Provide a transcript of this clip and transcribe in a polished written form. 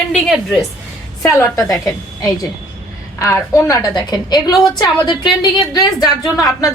Trending এর dress. সালোয়ারটা দেখেন এই যে, আর ওড়নাটা দেখেন। এগুলো হচ্ছে আমাদের ট্রেন্ডিং এর ড্রেস, যার জন্য আপনাদের।